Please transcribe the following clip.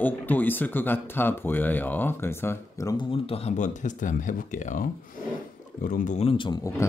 옥도 있을 것 같아 보여요. 그래서 이런 부분은 또 한번 테스트 한번 해볼게요. 이런 부분은 좀 옥.